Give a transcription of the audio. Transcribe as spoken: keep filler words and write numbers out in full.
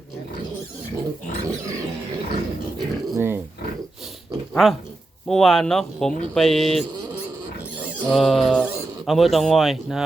นี่ อ่ะเมื่อวานเนาะผมไป เอ่ออำเภอเตางอยนะฮะ